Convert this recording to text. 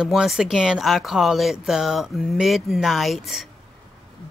Once again, I call it the Midnight.